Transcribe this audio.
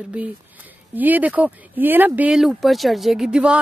भी ये देखो, ये ना बेल ऊपर चढ़ जाएगी दीवार।